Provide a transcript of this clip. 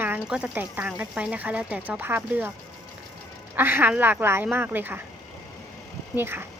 งานก็จะแตกต่างกันไปนะคะ แล้วแต่เจ้าภาพเลือก อาหารหลากหลายมากเลยค่ะ นี่ค่ะ